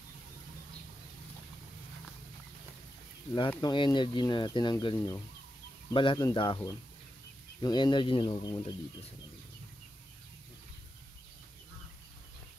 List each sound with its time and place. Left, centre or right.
3.4 s speech: centre